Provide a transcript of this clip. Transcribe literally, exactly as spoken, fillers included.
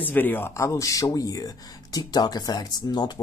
This video I will show you TikTok effects not